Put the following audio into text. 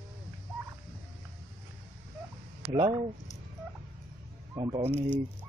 Hello បងប្អូននេះ។